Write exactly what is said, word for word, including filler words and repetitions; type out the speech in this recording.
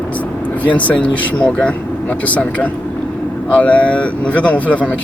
Więcej niż mogę na piosenkę, ale no wiadomo, wylewam jakieś.